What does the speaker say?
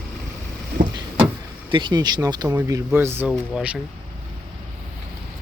Технічно автомобіль без зауважень.